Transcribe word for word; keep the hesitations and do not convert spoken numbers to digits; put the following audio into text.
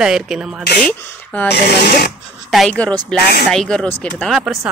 ஆயிருக்கு இந்த மாதிரி. தென் வந்து tiger rose, black tiger rose கேட்டிருந்தாங்க. அப்புறம்.